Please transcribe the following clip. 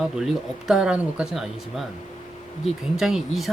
논리가 없다라는 것까지는 아니지만 이게 굉장히.